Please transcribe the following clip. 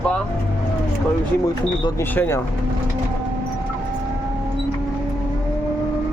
To już nie mój punkt odniesienia.